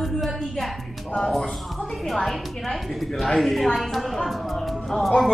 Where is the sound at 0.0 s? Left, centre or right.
Centre.